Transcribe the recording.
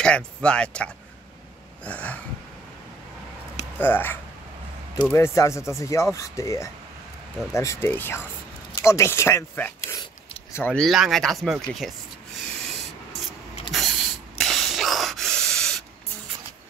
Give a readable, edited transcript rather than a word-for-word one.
Kämpf weiter. Du willst also, dass ich aufstehe. Und dann stehe ich auf. Und ich kämpfe. Solange das möglich ist.